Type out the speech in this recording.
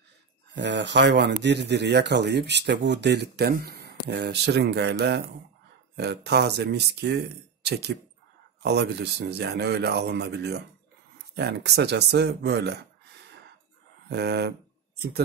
Hayvanı diri diri yakalayıp işte bu delikten şırıngayla taze miski çekip alabilirsiniz. Yani öyle alınabiliyor. Yani kısacası böyle.